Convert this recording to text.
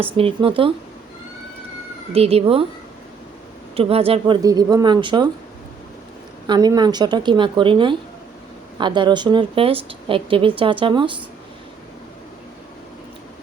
5 minute মতো দিয়ে দিব। একটু ভাজার পর দিয়ে দিব মাংস। আমি মাংসটা কিমা করি নাই। আদা রসুনের পেস্ট 1 টেবিল চা চামচ।